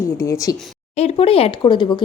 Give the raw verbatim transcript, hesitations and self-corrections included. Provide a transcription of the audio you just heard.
দিয়ে দিয়েছি। এরপরে অ্যাড করে দেবো।